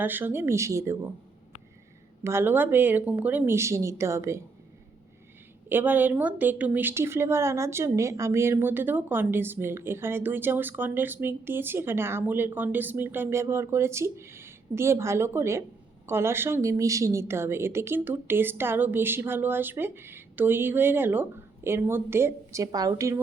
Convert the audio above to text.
সঙ্গে মিশিয়ে দেব। ভালোভাবে এরকম করে মিশিয়ে নিতে হবে। এবার এর মধ্যে একটু মিষ্টি ফ্লেভার আনার জন্যে আমি এর মধ্যে দেবো কনডেন্স মিল্ক। এখানে 2 চামচ কনডেন্স মিল্ক দিয়েছি। এখানে আমুলের কনডেন্স মিল্কটা আমি ব্যবহার করেছি। দিয়ে ভালো করে কলার সঙ্গে মিশিয়ে নিতে হবে, এতে কিন্তু টেস্টটা আরও বেশি ভালো আসবে। তৈরি হয়ে গেল এর মধ্যে যে পাউরুটির।